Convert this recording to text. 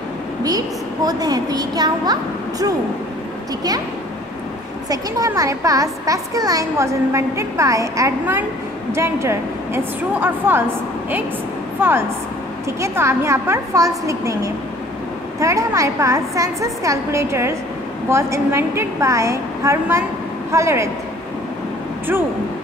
Beats होते हैं। तो ये क्या हुआ? ट्रू। ठीक है। सेकंड है हमारे पास Pascaline was invented by Edmund Denter. It's true और false? It's false. ठीक है, तो आप यहाँ पर फॉल्स लिख देंगे। थर्ड है हमारे पास census calculators was invented by Herman Hollerith. True.